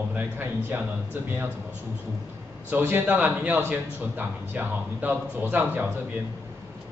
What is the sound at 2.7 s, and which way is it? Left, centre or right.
A man's voice, right.